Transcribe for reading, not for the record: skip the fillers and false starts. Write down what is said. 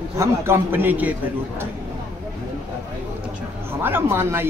हम कंपनी के विरुद्ध थे। हमारा मानना।